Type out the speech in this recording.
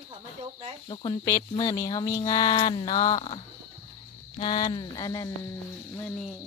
ลูกคุณเป็ดมื้อนี้เขามีงานเนาะ งานอันนั้น มื้อนี้